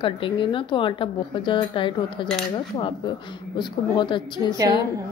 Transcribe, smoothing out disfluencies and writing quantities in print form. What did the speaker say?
कटेंगे ना तो आटा बहुत ज़्यादा टाइट होता जाएगा, तो आप उसको बहुत अच्छे से।